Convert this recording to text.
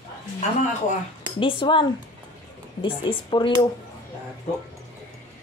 Amang ako ah. This one. This is for you. Tato.